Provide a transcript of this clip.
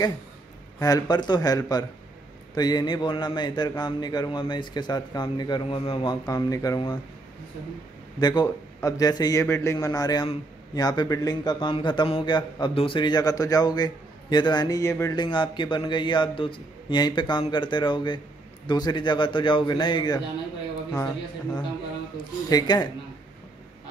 है, हेल्पर तो हेल्पर, तो ये नहीं बोलना मैं इधर काम नहीं करूँगा, मैं इसके साथ काम नहीं करूँगा, मैं वहाँ काम नहीं करूँगा। देखो अब जैसे ये बिल्डिंग बना रहे हैं हम, यहाँ पे बिल्डिंग का काम ख़त्म हो गया, अब दूसरी जगह तो जाओगे, ये तो है नहीं ये बिल्डिंग आपकी बन गई है आप यहीं पे काम करते रहोगे, दूसरी जगह तो जाओगे ना एक जगह। जाना ही पड़ेगा। हाँ हाँ ठीक है।